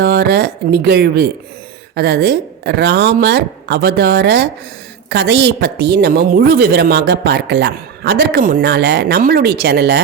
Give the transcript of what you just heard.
நிகழ்வு, அதாவது ராமர் அவதார கதையை பற்றி நம்ம முழு விவரமாக பார்க்கலாம். அதற்கு முன்னால் நம்மளுடைய சேனலை